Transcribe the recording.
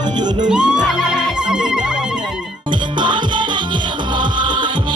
(no speech)